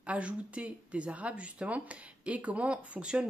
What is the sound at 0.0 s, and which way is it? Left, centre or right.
Speech, right.